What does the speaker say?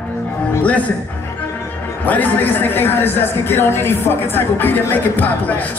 Listen. Why these niggas think they hot as us can get on any fucking type of beat and make it popular?